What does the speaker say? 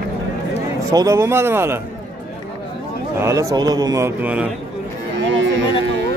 Savdo bo'lmadimi hali? Hali savdo bo'lmabdi mana.